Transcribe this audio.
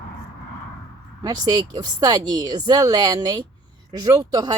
Бачите, як в стадії зелений, жовто.